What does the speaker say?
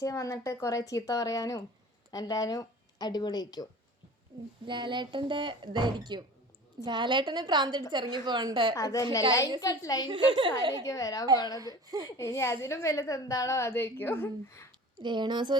വന്നിട്ട് കുറെ ചീത്ത പറയാനും എല്ലാരും അടിപൊളിയായിരിക്കും. ലാലേട്ടന്റെ ഇതായിരിക്കും. ലാലേട്ടനെ പ്രാന്തടിച്ചിറങ്ങി പോകണ്ട. അതന്നെ, line cut line cut സാരിയൊക്കെ വരാൻ പോണത്. ഇനി അതിലും വലുത് എന്താണോ അതായിരിക്കും. രേണുസു.